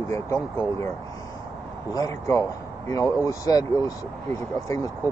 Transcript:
that. Don't go there. Let it go. You know, it was said, there's a famous quote.